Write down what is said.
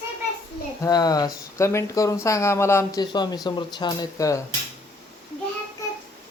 हा, कमेंट करून सांगा आम्हाला, आमचे स्वामी समर्थ छान आहेत का?